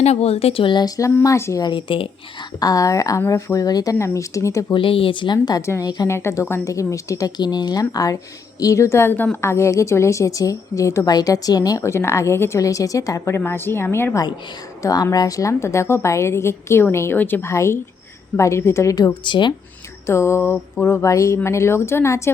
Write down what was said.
না বলতে চলে আসলাম মাসি বাড়িতে। আর আমরা ফুলবাড়িতে না মিষ্টি নিতে ভুলে গিয়েছিলাম, তার জন্য এখানে একটা দোকান থেকে মিষ্টিটা কিনে নিলাম। আর ইরু তো একদম আগে আগে চলে এসেছে, যেহেতু বাড়িটা চেনে ওই জন্য আগে আগে চলে এসেছে। তারপরে মাসি, আমি আর ভাই তো আমরা আসলাম। তো দেখো বাইরের দিকে কেউ নেই, ওই যে ভাই বাড়ির ভিতরে ঢুকছে। তো পুরো বাড়ি মানে লোকজন আছে।